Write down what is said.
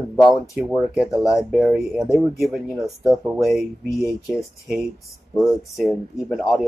Volunteer work at the library, and they were giving, stuff away, VHS tapes, books, and even audio.